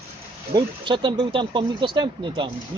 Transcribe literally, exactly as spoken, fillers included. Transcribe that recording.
Był, przedtem był tam pomnik dostępny tam.